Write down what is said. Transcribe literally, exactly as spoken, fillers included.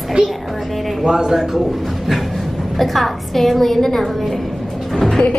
The elevator. Why is that cool? The Cox family in an elevator.